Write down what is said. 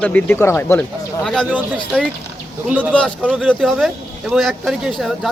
বৃদ্ধি করা হয়। বলেন। আগামী 29 তারিখ পূর্ণ দিবস কর্মবিরতি হবে এবং 1 তারিখে।